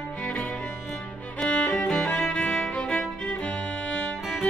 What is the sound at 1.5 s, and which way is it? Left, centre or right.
Music, left.